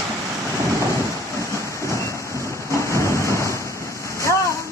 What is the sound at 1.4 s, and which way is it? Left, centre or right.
Rain, left.